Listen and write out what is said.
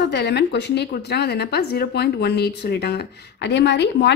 Of the element கொஷினே கொடுத்துட்டாங்க. அது என்னப்பா? 0.18 சொல்லிட்டாங்க. அதே மாதிரி.